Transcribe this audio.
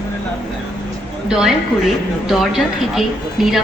দয়া করে দরজা থেকে।